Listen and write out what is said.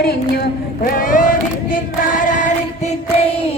ഓ ദിത്തിത്താരാരിത്തിത്തൈ.